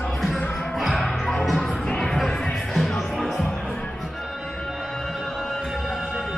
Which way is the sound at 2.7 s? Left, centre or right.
Centre.